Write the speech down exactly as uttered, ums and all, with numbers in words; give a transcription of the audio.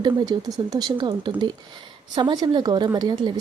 కుటుంబ జీవితం సంతోషంగా ఉంటుంది. సమాజంలో గౌరవ మర్యాదలు లభిస్తాయి.